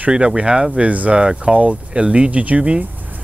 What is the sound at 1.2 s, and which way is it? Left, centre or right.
Speech, right.